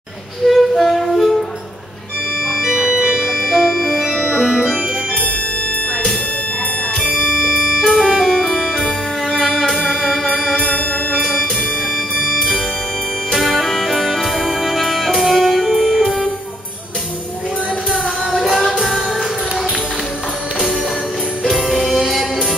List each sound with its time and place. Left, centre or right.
0.5 s music: centre
2.5 s organ: centre
4.1 s organ: centre
7.4 s music: right
8.0 s music: centre
8.3 s music: centre
13.3 s music: centre
15.2 s music: centre
15.5 s music: centre
18.3 s music: centre
21.8 s music: right